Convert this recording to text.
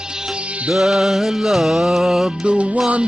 The loved one.